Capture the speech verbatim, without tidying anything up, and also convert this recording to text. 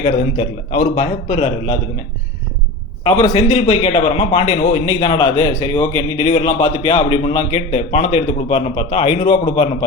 கேட்கறதுன்னு தெரில. அவர் பயப்படுறாரு எல்லாத்துக்குமே. அப்புறம் செந்தில் போய் கேட்ட அப்புறமா பாண்டியன், ஓ இன்னைக்கு தானடா அது, சரி ஓகே நீ டெலிவரிலாம் பார்த்துப்பியா அப்படி இப்படின்லாம் கேட்டு பணத்தை எடுத்து கொடுப்பாருன்னு பார்த்தா ஐநூறுரூவா கொடுப்பாருன்னு.